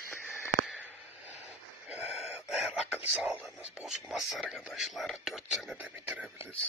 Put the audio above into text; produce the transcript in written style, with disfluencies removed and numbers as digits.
Eğer akıl sağlığınız bozulmazsa arkadaşlar 4 senede bitirebilirsiniz.